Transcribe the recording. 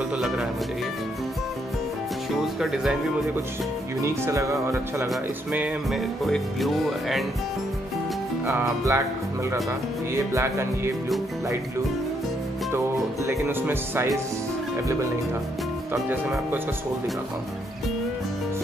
तो लग रहा है मुझे ये शूज़ का डिज़ाइन भी मुझे कुछ यूनिक सा लगा और अच्छा लगा। इसमें मेरे को एक blue and black मिल रहा था, ये ब्लैक एंड ये blue, light blue, तो लेकिन उसमें साइज़ अवेलेबल नहीं था। तो अब जैसे मैं आपको इसका सोल दिखाता हूँ।